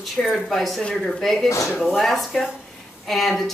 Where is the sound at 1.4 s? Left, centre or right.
Left.